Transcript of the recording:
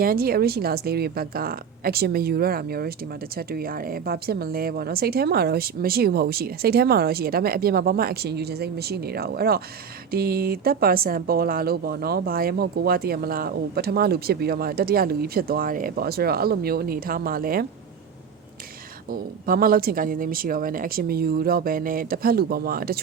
ရန်ကြီး original လေးတွေဘက်က action မယူတော့တာမျိုး rich ဒီမှာတစ်ချက်တွေ့ရတယ်။ဘာဖြစ်မလဲပေါ့နော်။စိတ်ထဲမှာတော့မရှိဘူးမဟုတ်ဘူးရှိတယ်။စိတ်ထဲမှာတော့ရှိတယ်။ဒါပေမဲ့အပြင်မှာဘာမှ action ယူချင်စိတ်မရှိနေတော့ဘူး။အဲ့တော့ဒီ third person ပေါ်လာလို့ပေါ့နော်။ဘာရမဟုတ်ကိုကတည်ရမလားဟိုပထမလူဖြစ်ပြီးတော့မှတတိယလူကြီးဖြစ်သွားတယ်ပေါ့။ဆိုတော့အဲ့လိုမျိုးအနေထားမှာလဲဟိုဘာမှလုပ်ချင်ကိုင်ချင်စိတ်မရှိတော့ဘဲနဲ့ action မယူတော့ဘဲနဲ့တစ်ဖက်လူပေါ်မှာတ